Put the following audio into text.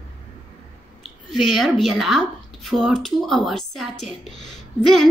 Verb يلعب، for 2 hours ساعتين. Then.